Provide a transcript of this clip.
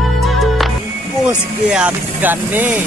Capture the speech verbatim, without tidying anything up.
पहुंच गया अभी दुकान में।